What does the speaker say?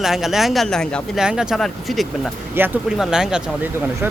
লেহেঙ্গা, লেহেঙ্গা, লেহেঙ্গা। আপনি লেহেঙ্গা ছাড়া আর কিছুই দেখবেন না, এত পরিমাণ লেহেঙ্গা আছে আমাদের এই দোকানে। সবাই।